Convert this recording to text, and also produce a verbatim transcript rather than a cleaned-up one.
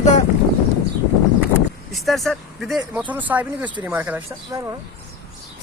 Da istersen bir de motorun sahibini göstereyim arkadaşlar. Ver bana.